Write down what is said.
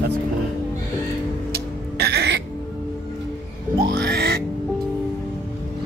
That's cool.